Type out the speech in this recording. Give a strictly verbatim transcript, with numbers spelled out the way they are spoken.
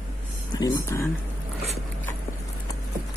Mari makan.